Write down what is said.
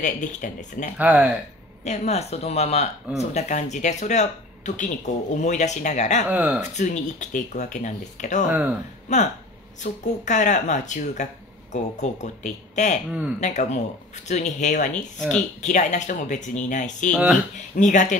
でできたんですね。はい。で、まあそのままそんな感じで、それは時にこう思い出しながら、普通に生きていくわけなんですけど、まあそこからまあ中学校、高校って行って、なんかもう普通に平和に好き、嫌いな人も別にいないし、苦手。